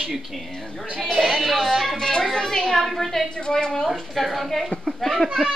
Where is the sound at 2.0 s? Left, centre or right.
Left.